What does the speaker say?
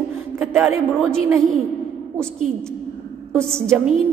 कहते अरे ब्रोजी नहीं, उस जमीन।